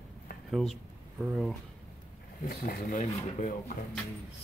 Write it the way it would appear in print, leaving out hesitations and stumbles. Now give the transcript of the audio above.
Hillsboro. This is the name of the bell company.